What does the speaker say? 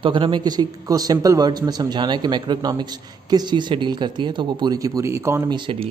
तो अगर हमें किसी को सिंपल वर्ड्स में समझाना है कि मैक्रो इकोनॉमिक्स किस चीज़ से डील करती है, तो वो पूरी की पूरी इकोनॉमी से डील।